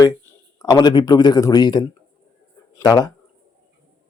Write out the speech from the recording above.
আমাদের বিপ্লবীদেরকে ধরিয়ে দিতেন। তারা।